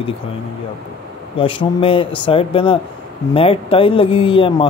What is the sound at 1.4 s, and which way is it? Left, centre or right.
Speech, left.